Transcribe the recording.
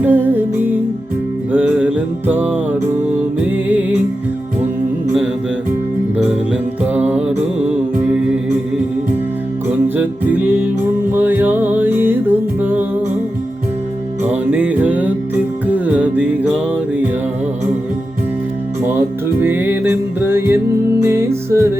நீ பலன் தாருமே, உன்னத பலன் தாருமே. கொஞ்சத்தில் உண்மையாயிருந்தால் அநேகத்திற்கு அதிகாரியாய் மாற்றுவேன் என்ற என் நேசரே.